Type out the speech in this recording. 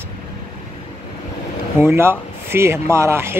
هنا فيه مراحل.